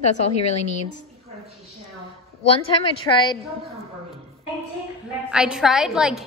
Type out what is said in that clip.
That's all he really needs. One time I tried like